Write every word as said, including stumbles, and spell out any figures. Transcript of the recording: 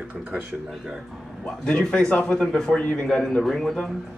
A concussion, that guy. Wow. Did you face off with him before you even got in the ring with him?